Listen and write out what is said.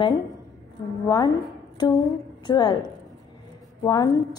1 2 12, 1.